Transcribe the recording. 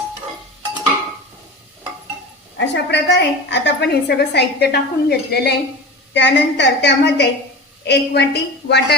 अशा प्रकारे आता आपण हे सगळं साहित्य टाकून घेतलेलं आहे. त्यानंतर त्यामध्ये 1 वाटी वाटाणा.